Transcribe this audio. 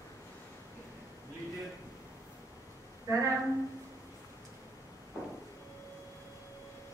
Лидия. Сәлам.